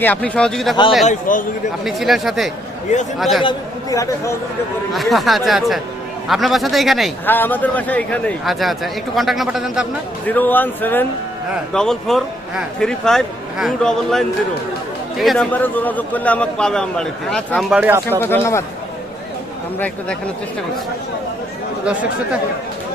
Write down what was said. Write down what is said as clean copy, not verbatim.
কি আপনি সহযোগিতা করলেন? ভাই, সহযোগিতা। আপনি ছিলেন সাথে? আচ্ছা। আমি প্রতি হাটে সহযোগিতা করি। আচ্ছা, আপনার বাসা তো এখানেই? হ্যাঁ, আমাদের বাসা এখানেই। আচ্ছা, একটু কন্ট্যাক্ট নাম্বারটা দেন তো আপনার। 017 44 35 2990। এই ঠিক আছে। নাম্বারে যোগাযোগ করলে আমাকে পাবে আমবাড়িতে। আচ্ছা, আমবাড়ি। অসংখ্য ধন্যবাদ। আমরা একটু দেখানোর চেষ্টা করছি। তো দর্শক শ্রোতা।